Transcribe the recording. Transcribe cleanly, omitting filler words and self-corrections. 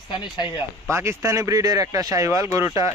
পাকিস্তানি ব্রিডের একটা শাহিওয়াল গরুটা।